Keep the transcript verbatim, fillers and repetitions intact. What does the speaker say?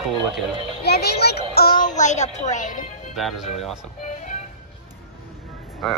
Cool looking. Yeah, they like all light up red. That is really awesome. All right.